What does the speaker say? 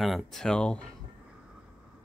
Kind of tell.